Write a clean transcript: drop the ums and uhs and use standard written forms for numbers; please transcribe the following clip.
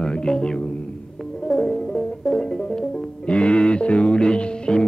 አገኘው። የሰው ልጅ።